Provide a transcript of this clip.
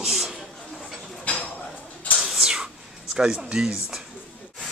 This guy's deezed.